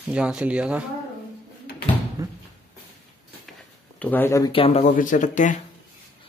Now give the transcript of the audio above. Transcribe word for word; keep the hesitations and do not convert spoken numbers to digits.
जहाँ से लिया था। तो गाइस अभी कैमरा को फिर से रखते हैं।